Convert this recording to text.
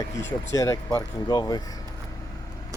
Jakichś obcierek parkingowych.